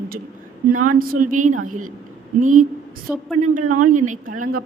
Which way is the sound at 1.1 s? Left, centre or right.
Right.